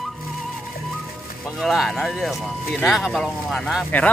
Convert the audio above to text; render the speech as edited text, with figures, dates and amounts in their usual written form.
Penggeulana dia mah. Pindah ka balong nu handap. Era.